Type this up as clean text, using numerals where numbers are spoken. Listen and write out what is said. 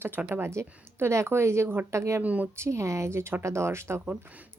6টা বাজে। তো দেখো এই যে ঘরটাকে আমি মুছছি, হ্যাঁ এই যে 6টা 10 তখন।